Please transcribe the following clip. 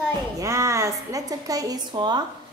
Yes, letter K is for